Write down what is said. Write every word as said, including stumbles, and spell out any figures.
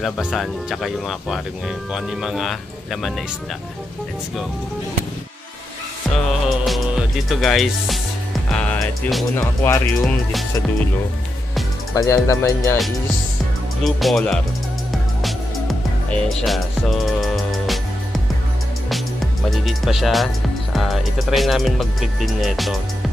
Labasan tsaka yung mga aquarium ngayon, kung ano yung mga laman na isda. Let's go! So dito guys, uh, ito yung unang aquarium dito sa dulo. Bali ang laman niya is blue polar. Ayan siya. So maliliit pa siya. Uh, ito try namin mag-breed din nito.